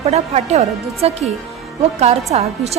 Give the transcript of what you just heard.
फाट्यावर दुचाकी व कारचा भीषण.